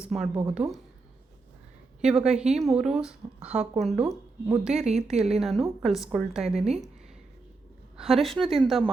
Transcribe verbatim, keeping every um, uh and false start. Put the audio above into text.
ಮಾಡಬಹುದು. ಇವಾಗ ಈ ಮೂರು ಹಾಕ್ಕೊಂಡು ಮುದ್ದೆ ರೀತಿಯಲ್ಲಿ ನಾನು ಕಲಿಸ್ಕೊಳ್ತಾ ಇದ್ದೀನಿ. ಅರಿಶಿಣದಿಂದ.